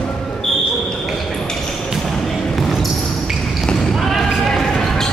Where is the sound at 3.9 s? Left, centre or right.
Centre.